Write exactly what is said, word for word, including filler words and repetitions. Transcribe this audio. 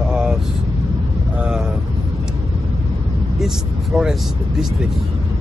Of uh, East Flores District.